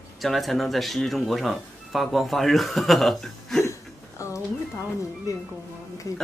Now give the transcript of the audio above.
将来才能在十一中国上发光发热。我们会打扰你练功吗？你可以。